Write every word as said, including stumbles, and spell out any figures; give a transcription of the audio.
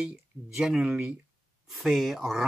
Genuinely fair.